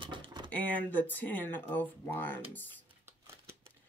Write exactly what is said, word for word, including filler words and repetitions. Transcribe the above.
and the Ten of Wands.